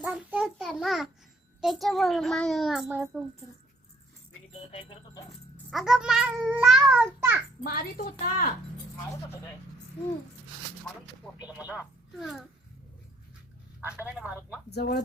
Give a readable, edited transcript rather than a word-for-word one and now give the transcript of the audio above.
होता ना, त्याच्यामुळे माझ्या मामा होता. अगं, मला होता. मारित होता. हम्म. हा. जवळ.